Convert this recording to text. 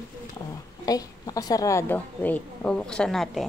Oh. Ay, nakasarado. Wait, bubuksan natin.